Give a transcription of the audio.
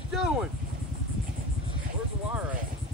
Doing? Where's the wire at?